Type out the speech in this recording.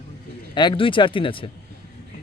1243 আছে।